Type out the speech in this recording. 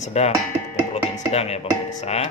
Sedang, tepung protein sedang ya pemirsa.